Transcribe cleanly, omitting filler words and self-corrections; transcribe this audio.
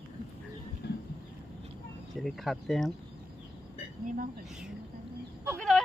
चलिए खाते हैं।